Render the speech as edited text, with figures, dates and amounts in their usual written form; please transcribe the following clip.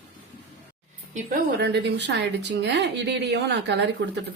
இப்போ ஒரு 2 நிமிஷம் ஆயிடுச்சுங்க. இடையிடையும் நான் கலரி கொடுத்துட்டு.